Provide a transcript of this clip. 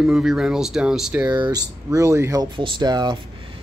Movie rentals downstairs, really helpful staff.